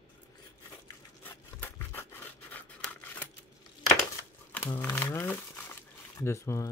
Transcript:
Alright, this one.